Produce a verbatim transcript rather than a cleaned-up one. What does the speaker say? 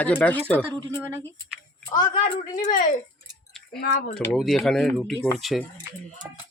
আজকে ব্যস্ত। রুটি নেবে নাকি? রুটি নিবে না। তো বৌদি এখানে রুটি করছে।